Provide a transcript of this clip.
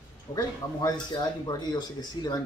Ok, vamos a ver si hay alguien por aquí, yo sé que sí le va a